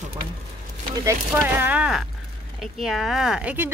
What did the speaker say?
이게 내 거야. 애기야. 애기.